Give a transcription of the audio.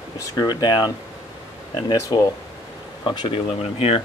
Just screw it down, and this will puncture the aluminum here.